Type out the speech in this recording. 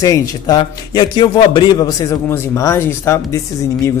Tá? E aqui eu vou abrir para vocês algumas imagens, tá? Desses inimigos.